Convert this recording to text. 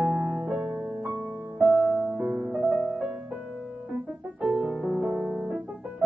(no speech)